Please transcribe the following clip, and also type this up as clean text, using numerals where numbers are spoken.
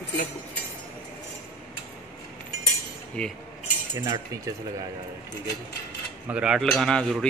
ये नट नीचे से लगाया जा रहा है, ठीक है जी। मगराट लगाना ज़रूरी।